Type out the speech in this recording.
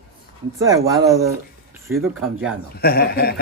你再玩了，谁都看不见了。